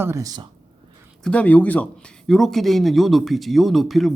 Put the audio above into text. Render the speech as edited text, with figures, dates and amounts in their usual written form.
했어. 그 다음에 여기서 요렇게 돼 있는 요 높이 있지. 요 높이를.